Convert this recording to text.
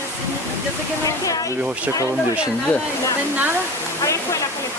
Bize bir hoşça kalın diyor şimdi de.